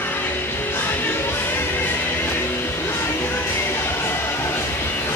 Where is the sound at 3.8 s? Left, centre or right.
Left.